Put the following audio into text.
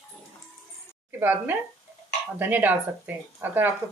के बाद में धनिया डाल सकते हैं। अगर आपको।